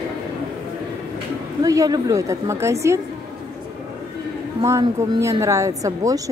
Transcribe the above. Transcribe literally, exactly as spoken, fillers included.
Ну, я люблю этот магазин. Манго мне нравится больше.